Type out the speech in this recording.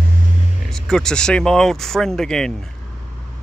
It's good to see my old friend again.